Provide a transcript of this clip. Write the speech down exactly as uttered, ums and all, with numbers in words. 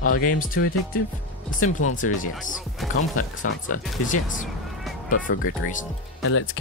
Are games too addictive? The simple answer is yes. The complex answer is yes, but for a good reason. Now let's